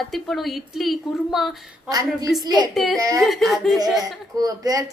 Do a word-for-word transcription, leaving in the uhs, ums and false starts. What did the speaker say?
அத்திப்பழம், இட்லி, குருமா, அப்புறம் பிஸ்கெட்டு. அது பேர்.